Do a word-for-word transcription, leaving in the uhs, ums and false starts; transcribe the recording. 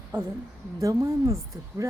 Alın. Damağınızda.